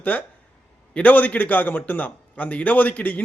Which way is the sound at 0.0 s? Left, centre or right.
Left.